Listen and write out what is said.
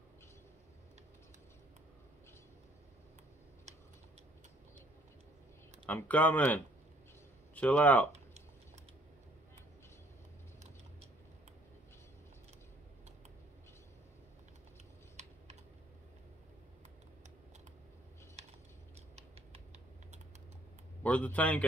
I'm coming. Chill out. Where's the tank